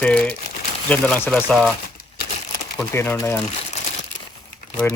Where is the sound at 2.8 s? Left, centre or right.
Centre.